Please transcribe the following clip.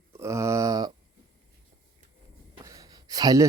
Silage.